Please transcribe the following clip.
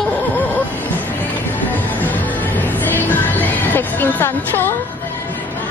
Texting Sancho.